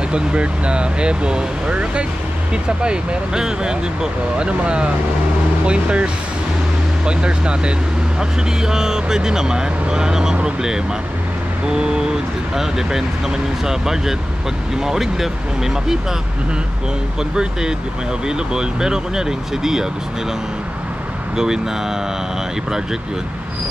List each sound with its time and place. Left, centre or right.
0.1 s speech: right
7.1 s speech: right
11.6 s speech: centre
17.2 s speech: centre